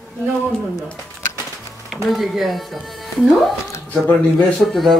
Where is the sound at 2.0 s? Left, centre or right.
Centre.